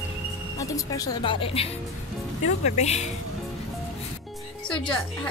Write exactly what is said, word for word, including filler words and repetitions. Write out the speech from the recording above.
Nothing special about it. Di ba, bebe? So,